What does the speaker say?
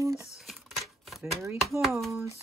Very close.